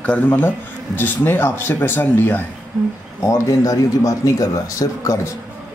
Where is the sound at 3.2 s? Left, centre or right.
Left.